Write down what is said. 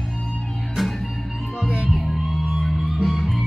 Bagay.